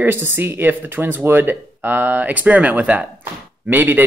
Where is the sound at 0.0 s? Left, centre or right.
Right.